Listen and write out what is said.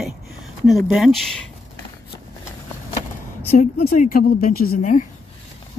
Another bench. So it looks like a couple of benches in there.